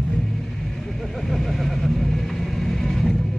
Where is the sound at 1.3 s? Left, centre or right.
Centre.